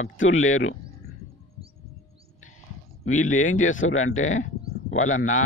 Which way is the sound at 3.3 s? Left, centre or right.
Left.